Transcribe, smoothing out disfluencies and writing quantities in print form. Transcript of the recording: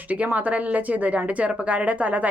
മോഷ്ടിക്കുക മാത്രമല്ലല്ലോ ചെയ്തത്, രണ്ട് ചെറുപ്പക്കാരുടെ തല.